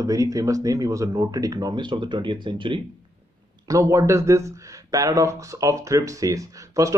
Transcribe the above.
A very famous name. He was a noted economist of the 20th century. Now, what does this paradox of thrift says? First